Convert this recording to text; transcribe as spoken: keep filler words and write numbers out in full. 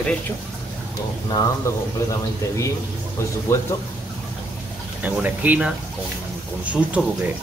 Derecho, nadando completamente bien, por supuesto, en una esquina, con, con susto, porque